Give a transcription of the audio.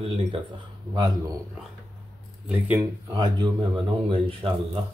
दिल नहीं करता बाद लोगों का, लेकिन आज जो मैं बनाऊंगा इंशाअल्लाह।